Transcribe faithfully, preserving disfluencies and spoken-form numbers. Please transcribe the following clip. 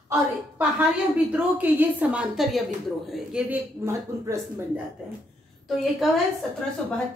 और पहाड़िया विद्रोह के ये समांतर या विद्रोह है, ये भी एक महत्वपूर्ण प्रश्न बन जाता है। तो ये कब है? सत्रह सौ बहत्तर।